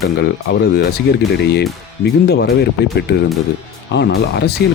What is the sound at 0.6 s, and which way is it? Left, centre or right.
Speech, left.